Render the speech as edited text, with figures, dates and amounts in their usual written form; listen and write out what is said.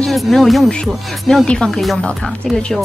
是没有用处，没有地方可以用到它。这个就。